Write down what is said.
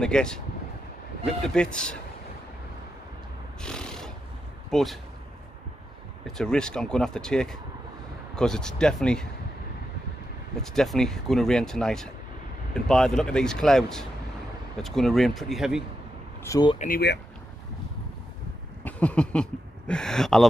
To get ripped to bits, but it's a risk I'm going to have to take, because it's definitely going to rain tonight. And by the look of these clouds, it's going to rain pretty heavy. So anyway, I'll